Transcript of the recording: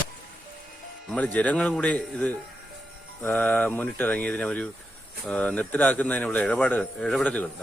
നമ്മൾ ജനങ്ങളും കൂടി ഇത് മുന്നിട്ടിറങ്ങി ഇതിനെ ഒരു നിർത്തലാക്കുന്നതിനുള്ള ഇടപെടലുകൾ.